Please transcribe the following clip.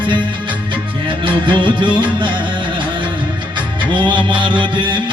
কেন বোঝো না ও আমার যে।